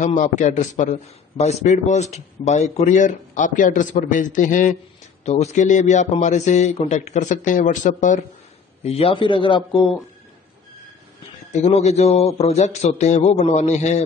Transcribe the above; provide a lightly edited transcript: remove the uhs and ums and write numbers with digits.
हम आपके एड्रेस पर by speed post, by courier आपके एड्रेस पर भेजते हैं। तो उसके लिए भी आप हमारे से कांटेक्ट कर सकते हैं व्हाट्सएप पर, या फिर अगर आपको इग्नू के जो प्रोजेक्ट्स होते हैं वो बनवाने हैं।